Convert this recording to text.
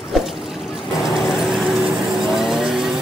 (no speech)